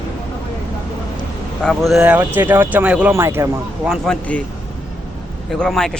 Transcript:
তারপরে হচ্ছে এটা হচ্ছে আমার এগুলো মাইকের মাল 1.3, এগুলো মাইকের।